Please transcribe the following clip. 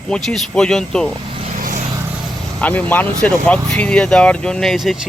25 পর্যন্ত আমি মানুষের হক ফিরিয়ে দেওয়ার জন্য এসেছি।